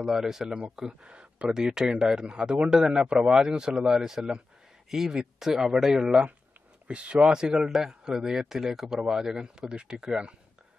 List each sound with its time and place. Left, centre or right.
0.0 s speech: centre
1.0 s speech: right
1.5 s speech: centre
6.9 s speech: right